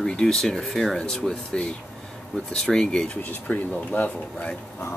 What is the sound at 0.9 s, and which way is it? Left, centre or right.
Speech, centre.